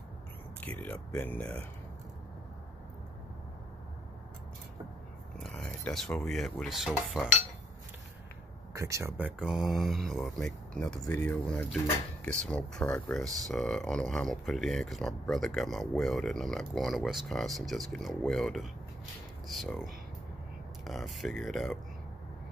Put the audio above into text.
Get it up in there. All right, that's where we at with it so far. Cut y'all back on, or make another video when I do get some more progress. I don't know how I'm gonna put it in because my brother got my welder and I'm not going to Wisconsin just getting a welder. So I figure it out.